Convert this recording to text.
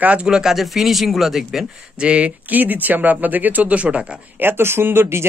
কাজগুলো, কাজের ফিনিশিংগুলো দেখবেন যে কি দিচ্ছি আমরা আপনাদেরকে 1400 টাকা। এত সুন্দর ডিজাইন।